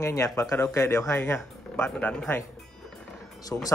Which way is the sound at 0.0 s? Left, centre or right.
Centre.